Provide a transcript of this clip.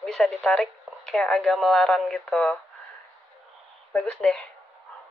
Bisa ditarik kayak agak melaran gitu. Bagus deh.